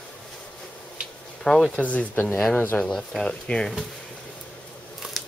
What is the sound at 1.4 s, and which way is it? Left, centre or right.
Speech, centre.